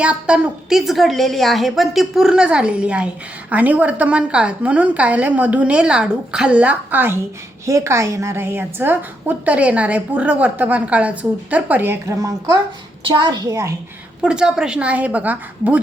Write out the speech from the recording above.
आत्ता नुकतीच घडलेली आहे, पण ती पूर्ण झालेली आहे आणि वर्तमान काळात, म्हणून काय आलं? मधुने लाडू खाल्ला आहे. हे काय येणार आहे? याचं उत्तर येणार आहे. पूर्ण वर्तमान काळाचं उत्तर पर्याय क्रमांक 4 हे आहे. पुढचा प्रश्न आहे बघा. भुज.